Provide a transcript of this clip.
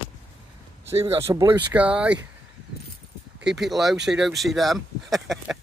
See, we've got some blue sky. Keep it low so you don't see them.